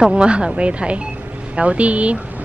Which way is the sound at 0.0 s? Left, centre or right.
Right.